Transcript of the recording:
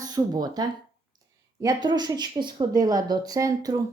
Субота. Я трошечки сходила до центру.